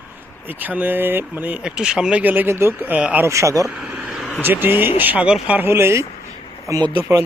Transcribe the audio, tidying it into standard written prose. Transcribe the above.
এখানে মানে একটু সামনে গেলে কিন্তু আরব সাগর, যেটি সাগর পার হলেই মধ্যপ্রাচ্য।